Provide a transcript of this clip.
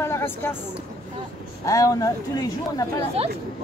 La rascasse. Ah, tous les jours, on n'a pas la.